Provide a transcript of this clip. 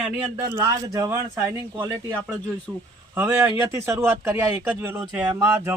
એની અંદર લાગ, જવણ, shining quality આપણે જોઈશું. હવે અહીંયાથી શરૂઆત કરીએ. આ એક જ વેલો છે, એમાં.